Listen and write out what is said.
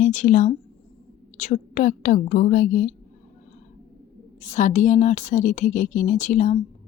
কিনেছিলাম ছোট্ট একটা গ্রো ব্যাগে, সাদিয়া নার্সারি থেকে কিনেছিলাম।